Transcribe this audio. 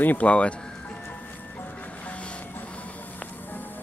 Не плавает.